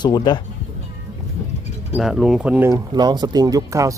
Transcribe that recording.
90 นะลุงคนหนึ่งร้องสตริงยุค